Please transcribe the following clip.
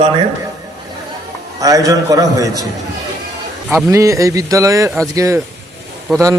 আয়োজন করা হয়েছে। আপনি এই বিদ্যালয়ে আজকে প্রধান।